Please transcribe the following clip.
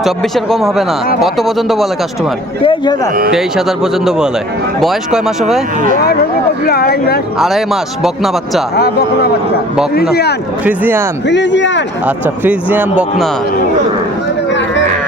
24-এর কম হবে না। কত পর্যন্ত বলে কাস্টমার? 23,000। 23,000 পর্যন্ত বলে। বয়স কয় মাস হবে? বয়স হচ্ছে কতগুলো? 2.5 মাস। 2.5 মাস। বকনা বাচ্চা? হ্যাঁ, বকনা বাচ্চা। বকনা। ফ্রিজিয়ান। ফ্রিজিয়ান। ফ্রিজিয়ান। আচ্ছা, ফ্রিজিয়ান বকনা।